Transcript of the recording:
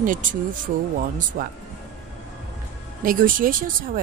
In a 2-for-1 swap. Negotiations, however,